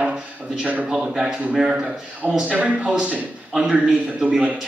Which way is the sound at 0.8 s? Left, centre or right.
Centre.